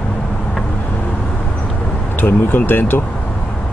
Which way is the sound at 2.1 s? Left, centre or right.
Left.